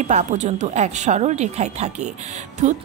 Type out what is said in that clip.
পা পর্যন্ত এক সরল রেখায় থাকে। থুত।